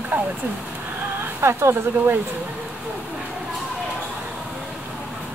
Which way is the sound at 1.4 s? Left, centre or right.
Right.